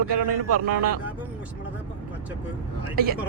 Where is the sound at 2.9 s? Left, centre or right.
Right.